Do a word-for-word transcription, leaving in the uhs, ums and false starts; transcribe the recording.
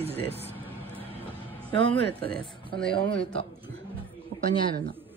です。ヨーグルトです。このヨーグルト。ここにあるの。